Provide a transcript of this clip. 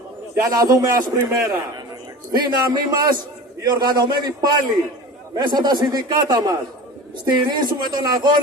Για να δούμε άσπρη μέρα. Δύναμή μας, οι οργανωμένοι πάλι, μέσα από τα συνδικάτα μας. Στηρίζουμε τον αγώνα.